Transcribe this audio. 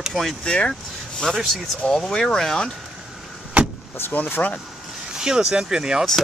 Point there. Leather seats all the way around. Let's go in the front. Keyless entry on the outside.